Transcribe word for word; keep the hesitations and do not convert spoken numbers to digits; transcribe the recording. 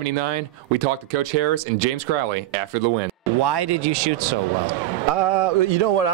Nine. We talked to Coach Harris and James Crowley after the win. Why did you shoot so well? Uh, you know what?